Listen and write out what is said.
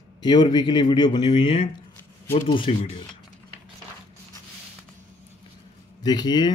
ए और बी के लिए वीडियो बनी हुई है, वो दूसरी वीडियो देखिए।